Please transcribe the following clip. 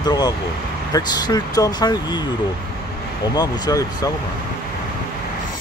들어가고 107.82유로. 어마무시하게 비싸구만.